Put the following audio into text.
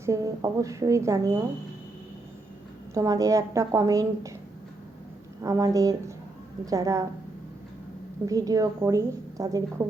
অবশ্যই জানিও। তোমাদের একটা কমেন্ট আমাদের যারা ভিডিও করি তাদের খুব।